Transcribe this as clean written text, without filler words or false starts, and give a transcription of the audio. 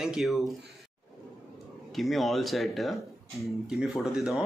Thank you. Kimmy all set. Kimmy photo తీద్దామా?